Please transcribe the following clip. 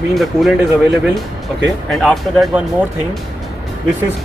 Mean the coolant is available. Okay, and after that one more thing, this is